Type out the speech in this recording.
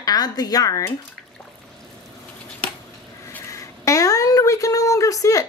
Add the yarn, and we can no longer see it.